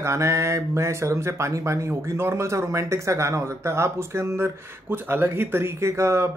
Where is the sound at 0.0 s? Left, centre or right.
Right.